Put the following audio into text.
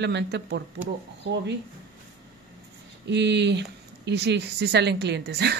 Simplemente por puro hobby. Y sí, sí salen clientes.